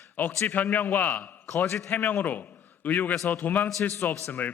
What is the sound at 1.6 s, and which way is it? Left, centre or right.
Speech, left.